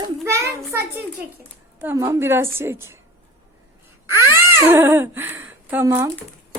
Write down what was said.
Ben saçını çekeyim. Tamam, biraz çek. Tamam.